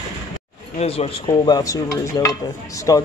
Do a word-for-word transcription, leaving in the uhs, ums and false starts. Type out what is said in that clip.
This is what's cool about Subarus though, with the studs.